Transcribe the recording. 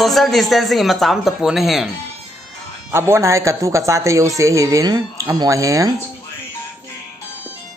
Social distancing ima cham tapon ahi. Abon hai katu kachate jouse ahiuvin, amaho hi.